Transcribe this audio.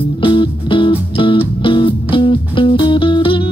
(no speech)